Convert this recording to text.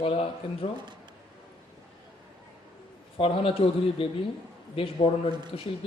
কলা কেন্দ্র। ফারহানা চৌধুরী বেবি, দেশ বরেণ্য নৃত্যশিল্পী।